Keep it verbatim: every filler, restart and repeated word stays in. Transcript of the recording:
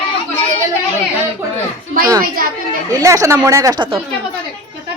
ಇಲ್ಲೇ ಅಷ್ಟ ನಮ್ಮ ಓಣ್ಯಾಗ ಅಷ್ಟತ್ತು.